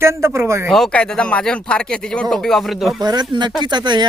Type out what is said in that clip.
अत्यंत प्रभावी आहे. हो काय दादा, माझ्या पण फार केस, त्याच्यामुळे टोपी वापरतो. मग परत नक्कीच आता हे.